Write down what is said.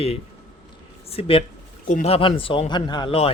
11 กุมภาพันธ์